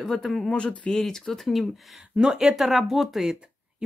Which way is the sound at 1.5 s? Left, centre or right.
Centre.